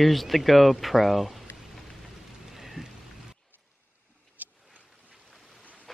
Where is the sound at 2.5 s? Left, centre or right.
Centre.